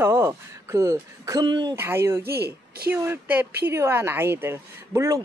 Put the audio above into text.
그 금다육이 키울 때 필요한 아이들, 물론.